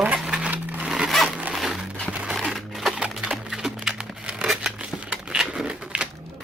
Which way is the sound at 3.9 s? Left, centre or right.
Right.